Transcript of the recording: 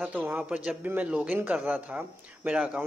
तो वहाँ पर जब भी मैं लॉगिन कर रहा था मेरा अकाउंट।